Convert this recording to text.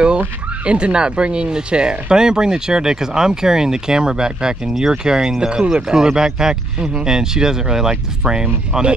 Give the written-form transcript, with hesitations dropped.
Into not bringing the chair. But I didn't bring the chair today because I'm carrying the camera backpack and you're carrying the cooler backpack, and she doesn't really like the frame on that.